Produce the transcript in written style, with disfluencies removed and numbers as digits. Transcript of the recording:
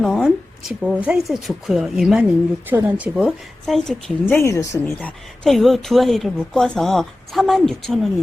원 치고 사이즈 좋고요. 26,000원 치고 사이즈 굉장히 좋습니다. 자, 이 두 아이를 묶어서 46,000원이.